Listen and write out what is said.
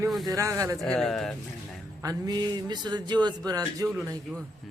मी म्हणते राग आलाच गेलाय. नाही नाही. आणि मी सुद्धा जेवच बरं आज जेवलो नाही किंवा.